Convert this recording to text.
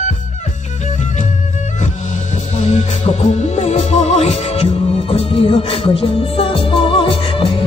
ไปก็คงไม่พอยอยู่คนเดียวก็ยังสักพอยไม่